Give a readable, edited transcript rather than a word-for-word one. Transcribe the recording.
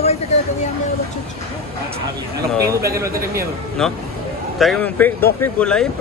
Dice que le tenían miedo los chuchos. A los pitbull que no tienen miedo. No. Tráigame dos pitbull ahí.